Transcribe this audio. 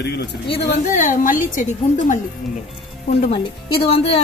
இது வந்து மல்லி செடி, குண்டு மல்லி. குண்டு மல்லி. இது வந்து